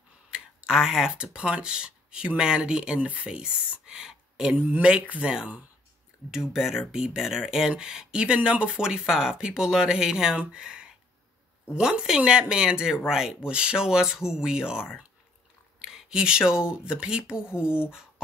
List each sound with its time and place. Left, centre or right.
0.3 s speech: centre
6.3 s speech: centre